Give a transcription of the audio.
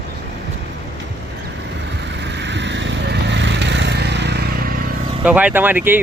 તો ભાઈ, તમારી કેવી?